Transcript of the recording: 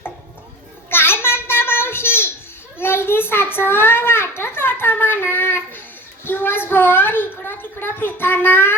काय म्हणता मावशी? लई दिवसाचं वाटत होत मनात, दिवसभर इकडं तिकडं फिरताना.